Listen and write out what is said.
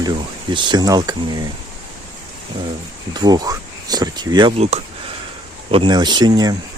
Із сигналками двох сортів яблук. Одне осіннє.